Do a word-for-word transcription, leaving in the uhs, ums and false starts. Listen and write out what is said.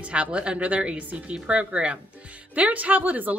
Tablet under their A C P program. Their tablet is a